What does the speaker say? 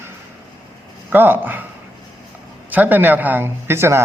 ก็ ใช้เป็นแนวทางพิจารณา